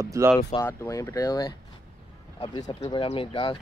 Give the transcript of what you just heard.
अब्दुल्ला और फहद वहीं पे ठहरे हुए हैं। अभी सबसे पहले हम डांस।